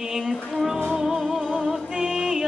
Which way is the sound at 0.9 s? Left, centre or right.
Centre.